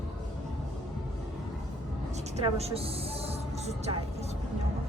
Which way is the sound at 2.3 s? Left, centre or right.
Right.